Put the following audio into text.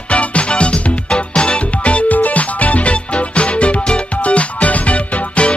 (no speech)